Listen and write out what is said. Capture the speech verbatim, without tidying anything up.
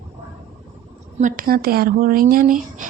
مٹھیاں تیار ہو رہیاں نیں۔